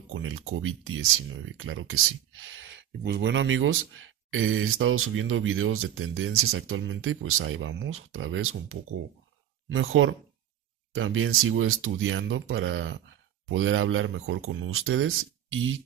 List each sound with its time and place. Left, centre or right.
0.1 s speech: right